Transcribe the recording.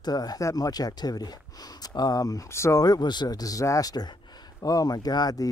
that much activity. So it was a disaster. Oh my God,